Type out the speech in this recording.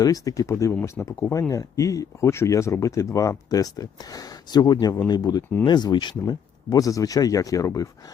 Характеристики, подивимось на пакування, і хочу я зробити два тести. Сьогодні вони будуть незвичними, бо зазвичай як я робив?